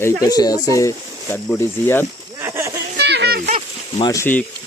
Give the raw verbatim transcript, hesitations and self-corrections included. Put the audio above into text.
এই পাশে আছে কাঠবডি জিয়াদ, এই মাসিক।